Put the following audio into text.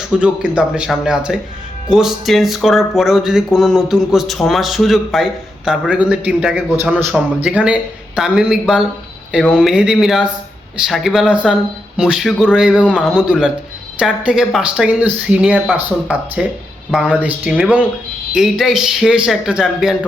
সুযোগ কিন্তু আপনার সামনে আছে। কোচ চেঞ্জ করার পরেও যদি কোনো নতুন কোচ 6 মাস সুযোগ পায়, তারপরে কিন্তু টিমটাকে গোছানো সম্ভব। যেখানে তামিম ইকবাল এবং মেহেদী মিরাজ, সাকিব আল হাসান, মুশফিকুর রহিম এবং মাহমুদুল্লাহ 4 থেকে 5টা কিন্তু সিনিয়র পার্সন পাচ্ছে বাংলাদেশ টিম, এবং এইটাই শেষ একটা চ্যাম্পিয়ন।